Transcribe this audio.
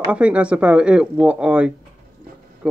I think that's about it what I got.